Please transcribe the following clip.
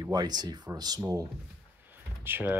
Weighty for a small chair.